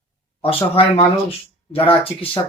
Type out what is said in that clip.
অসহায় মানুষ যারা চিকিৎসা।